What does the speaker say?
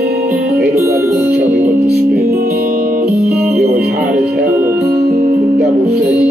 Ain't nobody gonna tell me what to spin. Yo, it's hot as hell, and the devil said he